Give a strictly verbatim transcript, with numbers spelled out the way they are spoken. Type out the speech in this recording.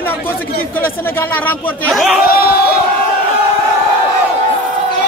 Consécutive que le Sénégal a remporté.